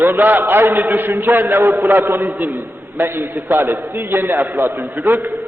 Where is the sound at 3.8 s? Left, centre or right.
Right.